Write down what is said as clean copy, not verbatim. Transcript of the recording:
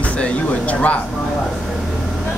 Said you a drop.